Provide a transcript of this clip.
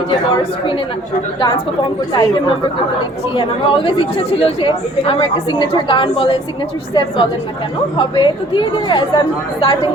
যে বড় স্ক্রিনে ডান্স পারফর্ম করতে, আইটেম নাম্বার করতে দেখছি। অ্যান্ড আমার অলওয়েজ ইচ্ছা ছিল যে আমার একটা সিগনেচার গান বলেন, সিগনেচার স্টেপ বলেন না কেন, হবে। তো ধীরে ধীরে as I am starting.